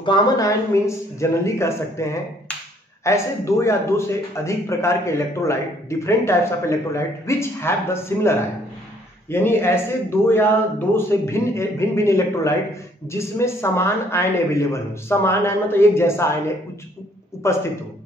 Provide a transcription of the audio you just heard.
Common ion means generally कह सकते हैं ऐसे दो या दो से अधिक प्रकार के electrolyte, different types of electrolyte which have the similar ion, यानी ऐसे दो या दो से भिन्न भिन्न भिन्न इलेक्ट्रोलाइट जिसमें समान आयन अवेलेबल हो। समान आयन मतलब एक जैसा आयन उपस्थित हो।